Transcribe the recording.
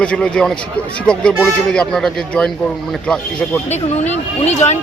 বলেছিল যে অনেক শিক্ষকদের বলেছিল যে আপনারা জয়েন করুন, মানে ক্লাস কিসে করুন। দেখুন, উনি জয়েন।